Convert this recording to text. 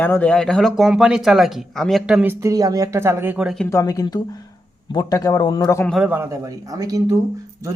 কেন দেয়া? এটা হলো কোম্পানির চালাকি। আমি একটা মিস্ত্রি, আমি একটা চালাকি করে কিন্তু আমি কিন্তু বোর্ডটাকে আবার অন্যরকমভাবে বানাতে পারি। আমি কিন্তু যদি